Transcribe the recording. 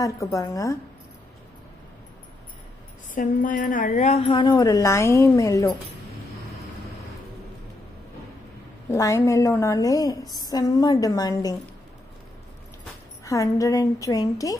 இருக்கு பாருங்க. செம்மையான அழகான ஒரு Lime yellow. Lime எல்லோனாலே செம்ம டிமாண்டிங். 120.